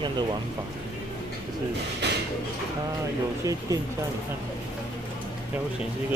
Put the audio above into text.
样的玩法，就是它有些店家，你看，它会显示一个。